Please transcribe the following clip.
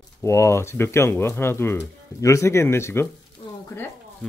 와, 지금 몇 개 한 거야? 하나, 둘, 13개 했네, 지금? 어, 그래?